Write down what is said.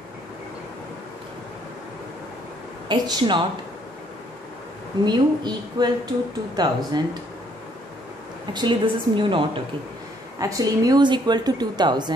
H naught mu equal to 2000. Actually this is mu naught, okay. Actually mu is equal to 2000.